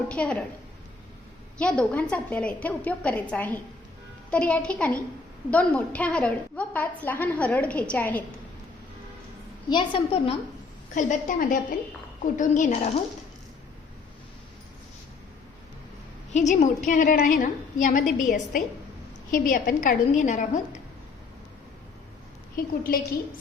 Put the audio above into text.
मोठे हरड या दोघांचा आपल्याला इथे उपयोग करायचा आहे. तर या ठिकाणी 2 मोठ्या हरड व 5 लहान हरड घ्यायचे आहेत. या संपूर्ण खलबत्त्यामध्ये आपण कुटून घेणार आहोत. ही जी मोठी हरड आहे ना, यामध्ये बी असते, हे बी आपण काढून घेणार आहोत. हे कुटले की.